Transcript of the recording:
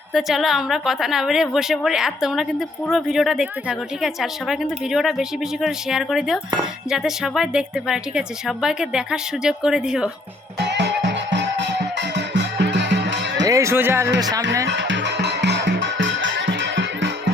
তো চলো আমরা কথা না বেরিয়ে বসে পড়ি, আর তোমরা কিন্তু পুরো ভিডিওটা দেখতে থাকো, ঠিক আছে? আর সবাই কিন্তু ভিডিওটা বেশি বেশি করে শেয়ার করে দিও, যাতে সবাই দেখতে পারে, ঠিক আছে? সবাইকে দেখার সুযোগ করে দিও। এই সোজা আসবে সামনে।